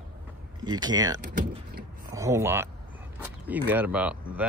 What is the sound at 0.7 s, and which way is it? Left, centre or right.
Speech, centre.